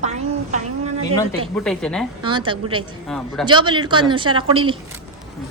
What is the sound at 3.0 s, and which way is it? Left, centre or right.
Speech, centre.